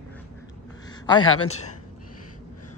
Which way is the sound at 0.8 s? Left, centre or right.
Centre.